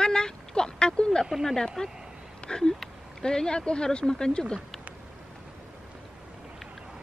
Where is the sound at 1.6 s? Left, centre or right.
Centre.